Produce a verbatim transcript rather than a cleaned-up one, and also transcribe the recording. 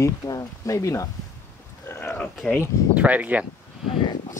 No, maybe not. Okay, try it again. Okay.